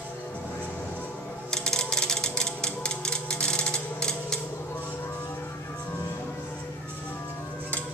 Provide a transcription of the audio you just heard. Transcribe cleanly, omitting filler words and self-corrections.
(no speech)